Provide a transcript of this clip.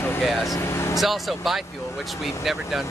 Gas. It's also bifuel, which we've never done.